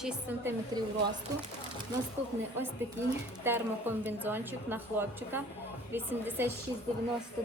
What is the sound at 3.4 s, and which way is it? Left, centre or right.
A woman's voice, centre.